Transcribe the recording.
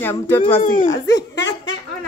Mtoto asi.